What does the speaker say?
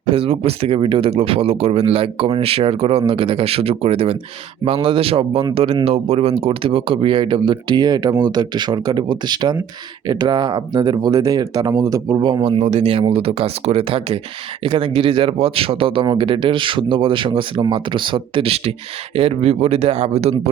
Facebook page থেকে video দেখলে follow করবেন, like, comment, share করে অন্যকে দেখার সুযোগ করে দেবেন। বাংলাদেশ অভ্যন্তরীণ নৌ পরিবহন কর্তৃপক্ষ BIWTA, এটা মূলত একটি সরকারি প্রতিষ্ঠান। এটা আপনাদের বলে দেয়, তারা মূলত পূর্ব নদী নিয়ে মূলত কাজ করে থাকে। এখানে গিরিজার পদ 100তম গ্রেডের শূন্য পদের সংখ্যা ছিল মাত্র 36টি। এর বিপরীতে আবেদন।